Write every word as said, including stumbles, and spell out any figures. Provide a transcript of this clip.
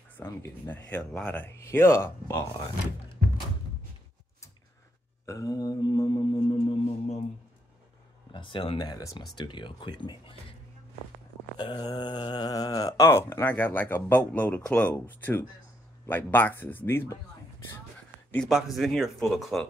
So I'm getting the hell out of here, boy. Um, um, um, um, um, um, um, um. Not selling that. That's my studio equipment. Uh, oh, and I got like a boatload of clothes too. Like boxes. These, these boxes in here are full of clothes.